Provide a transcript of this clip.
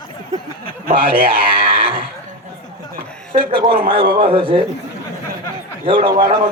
बाड्या शेत का कोण माय बाबा असे एवढा वाडा.